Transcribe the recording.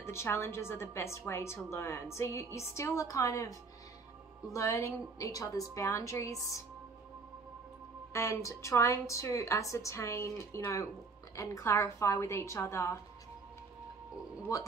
The challenges are the best way to learn. So you still are kind of learning each other's boundaries and trying to ascertain, you know, and clarify with each other what